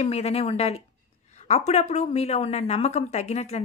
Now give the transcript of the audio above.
మీదనే ఉండాలి. అప్పుడప్పుడు మీలో ఉన్న నమ్మకం తగ్గినట్లు.